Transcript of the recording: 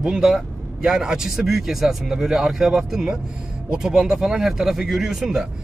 Bunda yani açısı büyük esasında, böyle arkaya baktın mı otobanda falan her tarafı görüyorsun da.